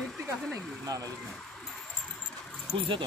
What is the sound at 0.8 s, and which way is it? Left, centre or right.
Speech, right.